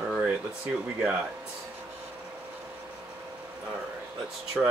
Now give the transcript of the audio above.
Alright, let's see what we got. Alright, let's try